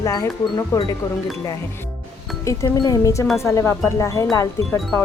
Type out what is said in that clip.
आहे, पूर्ण कोरडे करून घेतले आहे. इथे मी नेहमीचे मसाले वापरले आहे, लाल तिखट पावडर.